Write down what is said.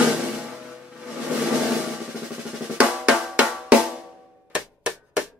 (no speech)